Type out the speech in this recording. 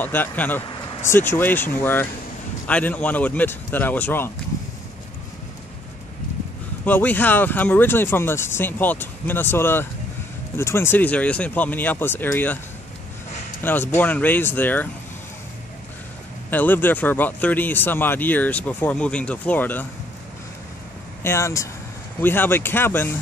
That kind of situation where I didn't want to admit that I was wrong. Well, I'm originally from the St. Paul, Minnesota, the Twin Cities area, St. Paul, Minneapolis area, and I was born and raised there. I lived there for about 30 some odd years before moving to Florida. And we have a cabin.